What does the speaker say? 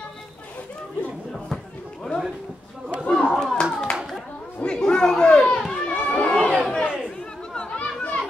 Oui.